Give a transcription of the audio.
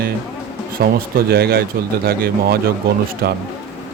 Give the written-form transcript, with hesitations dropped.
সমস্ত জায়গায় চলতে থাকে মহাযজ্ঞ অনুষ্ঠান।